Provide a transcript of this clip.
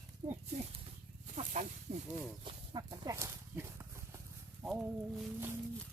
นี่ นี่ ฮักกั๋น ฮักกั๋นแต๊ โอ้